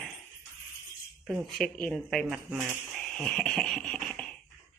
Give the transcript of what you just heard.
เพิ่งเช็คอินไปหมาดๆ